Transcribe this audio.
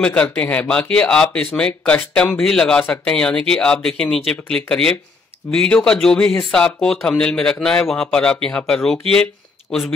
में करते हैं। बाकी आप इसमें कस्टम भी लगा सकते हैं, यानी कि आप देखिए नीचे पे क्लिक करिए, वीडियो का जो भी हिस्सा आपको थंबनेल में रखना है वहां पर आप यहाँ पर रोकिए, उस।